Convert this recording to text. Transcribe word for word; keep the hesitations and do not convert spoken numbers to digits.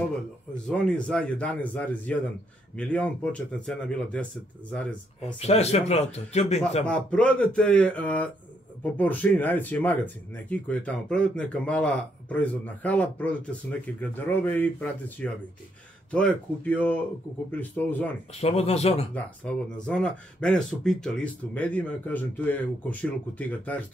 Slobodnoj zoni za jedanaest zarez jedan milion, početna cena bila deset zarez osam Šta je sve miliona. prodato? Tubing tamo? Pa, pa prodata je a, po površini najveći je magacin neki koji je tamo prodat, neka mala proizvodna hala, prodate su neke garderobe i prateći objekti. To je kupio, kupili su to u zoni. Slobodna zona. Da, slobodna zona. Mene su pitali isto u medijima, ja kažem, tu je u komšiluku Tigar Tires.